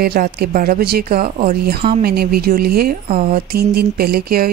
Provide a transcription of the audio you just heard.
रात के 12 बजे का और यहाँ मैंने वीडियो ली है 3 दिन पहले के।